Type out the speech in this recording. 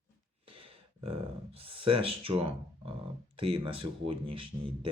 Все, що ти на сьогоднішній день.